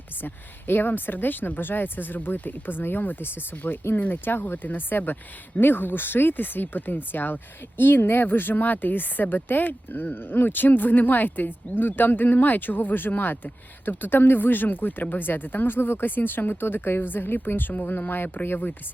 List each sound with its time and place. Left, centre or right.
0.2 s speech: left